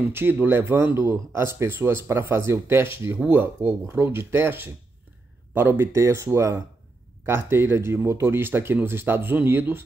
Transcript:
Sentido, levando as pessoas para fazer o teste de rua ou road test para obter sua carteira de motorista aqui nos Estados Unidos.